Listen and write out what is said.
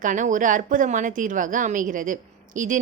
ஒரு அற்புதமான தீர்வாக அமைகிறது. இது.